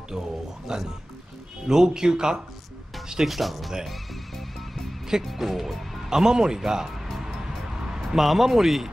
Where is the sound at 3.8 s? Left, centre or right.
Centre.